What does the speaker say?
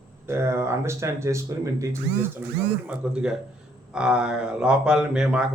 Understand చేసుకుని మేము teaching చేస్తున్నాం కాబట్టి మాకు కొద్దిగా ఆ లోపాలని మేము మాకు.